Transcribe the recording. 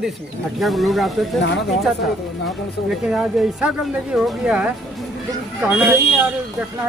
हटिया के लोग आते थे, पीता था, लेकिन आज ऐसा गंदगी हो गया है कि कहना ही और देखना।